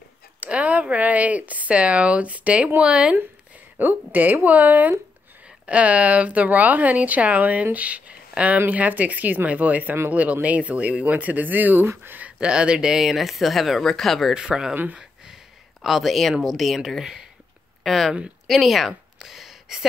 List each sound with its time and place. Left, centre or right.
0.4 s speech: right
3.7 s speech: right
11.8 s speech: right
12.2 s speech: right; by 14.3 s centre
14.3 s speech: centre
15.8 s speech: centre